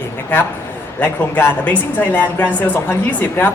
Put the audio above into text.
นะครับ และโครงการ Amazing Thailand Grand Sale 2020 ครับ